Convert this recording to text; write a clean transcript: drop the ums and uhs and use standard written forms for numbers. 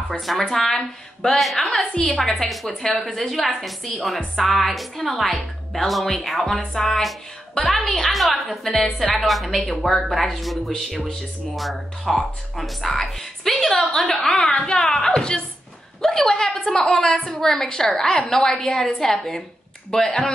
For summertime. But I'm gonna see if I can take it to a tailor, because as you guys can see on the side, it's kind of like bellowing out on the side. But I mean, I know I can finesse it. I know I can make it work, but I just really wish it was just more taut on the side. Speaking of underarm, y'all, I was just, look at what happened to my online Superamic shirt. I have no idea how this happened, but I don't